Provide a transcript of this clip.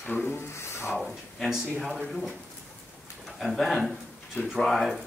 Through college and see how they're doing. And then to drive